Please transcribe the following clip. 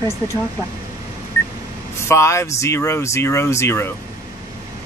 Press the talk button. 5000.